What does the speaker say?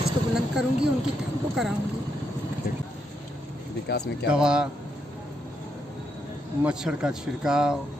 को बुलंद करूंगी, उनके काम को कराऊंगी। विकास में क्या दवा, मच्छर का छिड़काव।